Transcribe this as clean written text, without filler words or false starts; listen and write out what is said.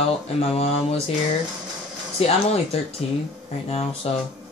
And my mom was here. See, I'm only 13 right now, so.